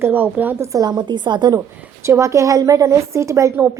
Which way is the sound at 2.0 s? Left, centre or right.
Right.